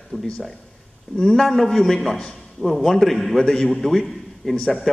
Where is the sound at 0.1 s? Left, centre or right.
Centre.